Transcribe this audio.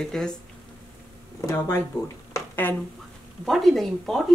Letters in our whiteboard. And what is the important